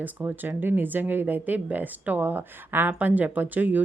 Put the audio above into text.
చేసుకోవచ్చండి. నిజంగా ఇదైతే బెస్ట్ యాప్ అని చెప్పొచ్చు.